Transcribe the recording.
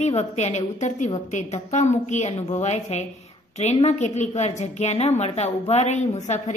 વખતે અને ઉતરતી વખતે ધક્કામુક્કી અનુભવાય છે. ટ્રેનમાં કેટલીકવાર જગ્યા ન મળતા ઊભા રહી મુસાફરી.